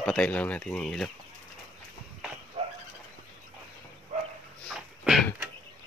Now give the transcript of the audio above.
Patay lang natin yung ilaw.